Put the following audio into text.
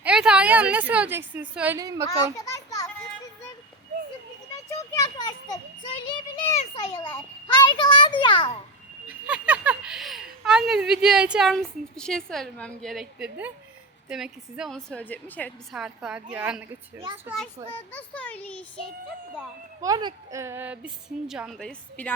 Evet Arya Hanım, ne söyleyeceksiniz? Söyleyin bakalım. Arkadaşlar sürprizime çok yaklaştım. Söyleyebilirim sayılır. Harikalar diyarı. Anne, video açar mısınız? Bir şey söylemem gerek dedi. Demek ki size onu söyleyecekmiş. Evet, biz Harikalar Diyarı'na götürüyoruz çocukları. Yaklaştığında söyleyecektim de. Bu arada biz Sincan'dayız. Bilen